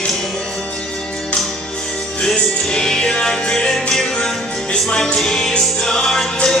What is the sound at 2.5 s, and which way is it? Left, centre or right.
Music, centre.